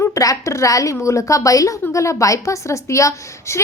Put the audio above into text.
Tractor rally ಮೂಲಕ Bailhongal bypass ರಸ್ತೆಯ ಶ್ರೀ.